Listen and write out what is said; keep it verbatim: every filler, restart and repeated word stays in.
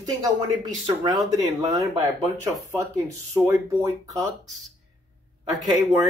Think I want to be surrounded in line by a bunch of fucking soy boy cucks? Okay, wearing